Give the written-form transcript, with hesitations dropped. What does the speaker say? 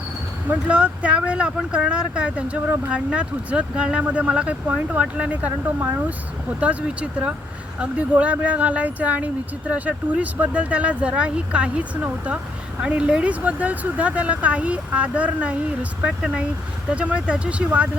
म्हटलं त्यावेळेला आपण करणार काय? त्यांच्याबरोबर भांडण्यात, हुज्जत घालण्यामध्ये मला काही पॉईंट वाटला नाही, कारण तो माणूस होताच विचित्र. अगदी गोळ्या बिळ्या घालायच्या आणि विचित्र अशा टुरिस्टबद्दल त्याला जराही काहीच नव्हतं आणि लेडीजबद्दलसुद्धा त्याला काही आदर नाही, रिस्पेक्ट नाही. त्याच्यामुळे त्याच्याशी वाद.